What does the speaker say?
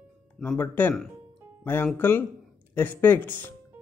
Number 10. My uncle expects.